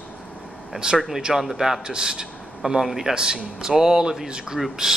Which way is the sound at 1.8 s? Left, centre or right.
Right.